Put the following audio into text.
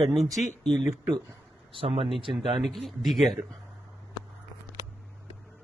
ఇక్కడి నుంచి ఈ లిఫ్ట్ సంబంధించిన దానికి దిగారు.